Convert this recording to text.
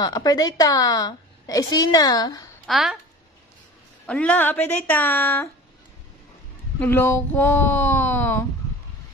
Apay dayta? Naisina. Ha? Ala, apay dayta? Loko.